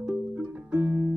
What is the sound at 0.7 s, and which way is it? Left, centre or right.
Music, right.